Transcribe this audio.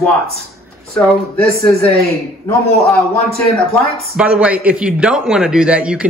Watts. So this is a normal 110 appliance. By the way, if you don't want to do that, you can